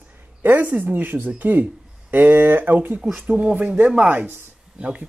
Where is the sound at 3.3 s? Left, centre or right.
Right.